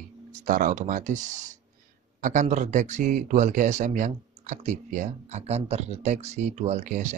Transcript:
Secara otomatis akan terdeteksi dual GSM yang aktif ya, akan terdeteksi dual GSM.